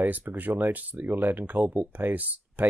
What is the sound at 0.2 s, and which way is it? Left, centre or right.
Speech, right.